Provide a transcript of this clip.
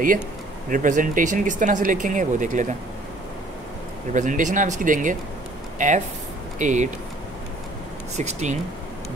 सही है। रिप्रेजेंटेशन किस तरह से लिखेंगे वो देख लेते हैं। रिप्रेजेंटेशन आप इसकी देंगे F8 16।